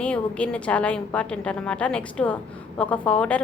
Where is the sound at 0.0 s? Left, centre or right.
Centre.